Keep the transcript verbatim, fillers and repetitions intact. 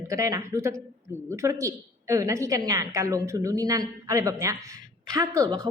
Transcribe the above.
ก็ได้นะรู้จักหรือธุรกิจเออหน้าที่การงานการลงทุนนู่นนี่นั่น อะไรแบบเนี้ย ถ้าเกิดว่าเขา